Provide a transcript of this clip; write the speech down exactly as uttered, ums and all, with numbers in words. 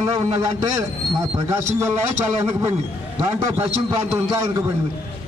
ఉన్నదంటే మా ప్రకాశం జిల్లా చాలా వెనుకబడింది, దాంట్లో పశ్చిమ ప్రాంతం ఇంకా వెనుకబడింది.